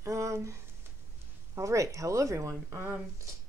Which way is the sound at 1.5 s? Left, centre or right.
Right.